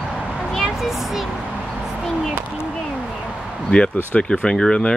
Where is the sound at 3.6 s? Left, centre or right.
Centre.